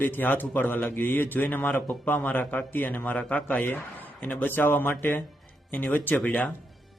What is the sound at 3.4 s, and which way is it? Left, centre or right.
A man's voice, left.